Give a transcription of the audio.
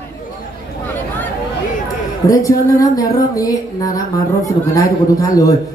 เรียนเชิญนะครับในรอบนี้นะครับมาร่วมสนุกกันได้ทุกคนทุกท่านเลย